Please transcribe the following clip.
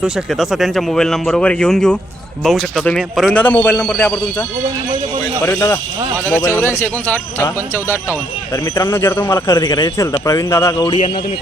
शकते तसं त्यांच्या मोबाईल नंबर वगैरे घेऊन घेऊ. बघू शकता तुम्ही. प्रवीण दादा, मोबाईल नंबर द्या बरं तुमचा. प्रवीण दादा, मोबाईल नंबर. 8459561458. तर मित्रांनो, जर तुम्हाला खरेदी करायची असेल तर प्रवीण दादा गौडी यांना तुम्ही.